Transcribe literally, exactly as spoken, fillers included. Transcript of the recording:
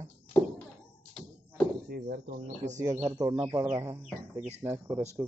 किसी घर तोड़ना किसी का घर तोड़ना पड़ रहा है एक स्नैक को रेस्क्यू।